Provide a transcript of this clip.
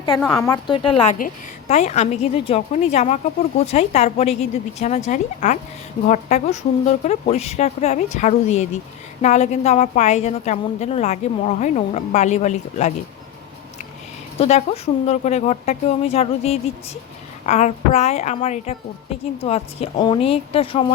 কেন আমার তো এটা লাগে, তাই আমি কিন্তু যখনই জামা কাপড় গোছাই তারপরে কিন্তু বিছানা ঝাড়ি আর ঘরটাকেও সুন্দর করে পরিষ্কার করে আমি ঝাড়ু দিয়ে দিই, নাহলে কিন্তু আমার পায়ে যেন কেমন যেন লাগে, মনে হয় নোংরা বালি বালি লাগে। তো দেখো সুন্দর করে ঘরটাকেও আমি ঝাড়ু দিয়ে দিচ্ছি। আর প্রায় আমার এটা করতে কিন্তু আজকে অনেকটা সময়।